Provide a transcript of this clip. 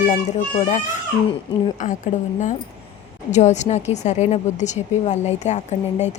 వాళ్ళందరూ కూడా అక్కడ ఉన్న జ్యోత్స్నకి సరైన బుద్ధి చెప్పి వాళ్ళైతే అక్కడి నుండి అయితే.